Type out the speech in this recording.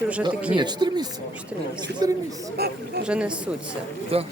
Вже такі? Ні, 4 місяці. 4 місяці. 4 місяці. Вже несуться. Да.